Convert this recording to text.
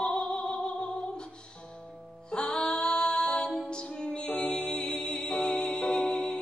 And me.